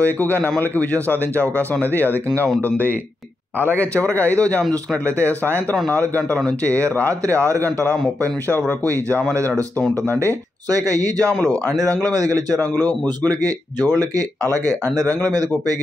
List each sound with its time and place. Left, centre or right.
0.0 s speech: left
3.7 s speech: left
5.2 s speech: right
5.9 s speech: left
7.3 s a man's voice: right
8.5 s speech: left
10.7 s speech: right
12.8 s speech: left
13.9 s speech: right